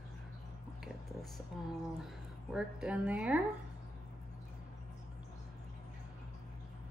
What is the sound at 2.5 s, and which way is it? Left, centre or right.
Speech, centre.